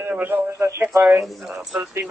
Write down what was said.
Was always fire.